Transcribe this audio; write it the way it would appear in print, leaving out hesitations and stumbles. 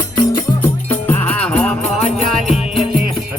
આ હોમો ચાલીને.